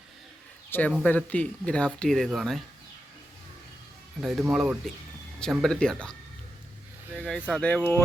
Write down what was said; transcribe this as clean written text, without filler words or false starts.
ചെമ്പരത്തി ഗ്രാഫ്റ്റ് ചെയ്തേക്കുവാണേ. കണ്ടോ, ഇത് മുള പൊട്ടി ചെമ്പരത്തി കേട്ടോ ഗൈസ്. അതേപോലെ.